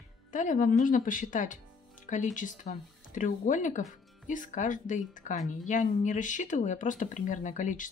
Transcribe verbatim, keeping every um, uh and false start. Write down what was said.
Далее вам нужно посчитать количество треугольников из каждой ткани. Я не рассчитывала, я просто примерное количество.